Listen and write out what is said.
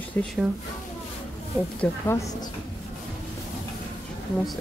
Sicher, ob der passt. Muss.